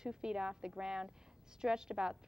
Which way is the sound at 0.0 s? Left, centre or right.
Centre.